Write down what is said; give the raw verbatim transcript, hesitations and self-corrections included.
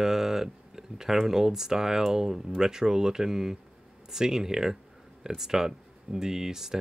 Uh, kind of an old style, retro looking scene here. It's got the